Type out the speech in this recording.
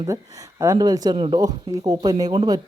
അതാണ്ട് വലിച്ചെറിഞ്ഞു. ഓ, ഈ കോപ്പ് എന്നെ കൊണ്ട്.